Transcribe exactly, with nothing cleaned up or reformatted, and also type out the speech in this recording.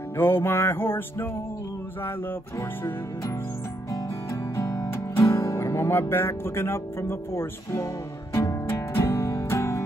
I know my horse knows I love horses. When I'm on my back looking up from the forest floor.